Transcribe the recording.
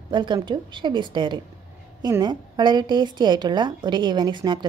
Welcome to Shebi's Diary. ഇന്ന് വളരെ tasty ആയിട്ടുള്ള ഒരു ഈവനിങ് സ്നാക്ക്.